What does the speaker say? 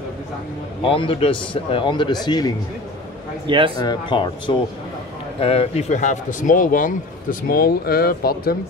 Under the ceiling part. So if you have the small one, the small button.